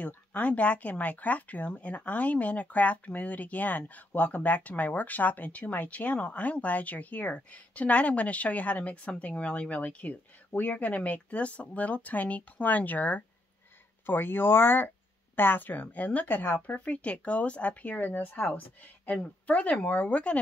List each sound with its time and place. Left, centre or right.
0.0 s speech: left
14.0 s speech: left
15.8 s speech: left